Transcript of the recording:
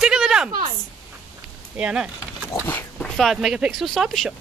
Look at the dumps. Yeah, I know. 5 megapixel Cybershot.